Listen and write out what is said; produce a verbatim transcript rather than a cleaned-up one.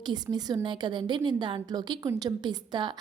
కిస్మిస్ ఉన్నాయి కదండి, నేను దాంట్లోకి కొంచెం పిస్తా.